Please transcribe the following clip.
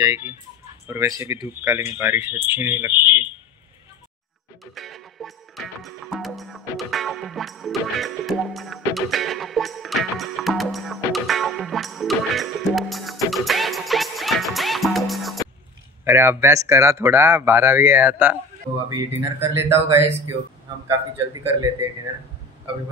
जाएगी और वैसे भी धूप काले में बारिश अच्छी नहीं लगती है। अरे अभ्यास करा थोड़ा, 12वीं है आता। तो अभी डिनर कर लेता हूँ गाइस, क्यों हम काफ़ी जल्दी कर लेते हैं डिनर। अभी।